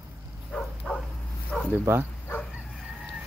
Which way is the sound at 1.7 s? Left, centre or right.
Right.